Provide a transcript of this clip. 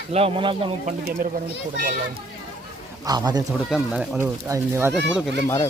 લાવ મને આપનો હું ફંડ કેમેરો કરીને ફોટો પાડ લાવું. આવા દે થોડુંક એમ, મારે ઓલું આ લેવા દે થોડુંક, એટલે મારે.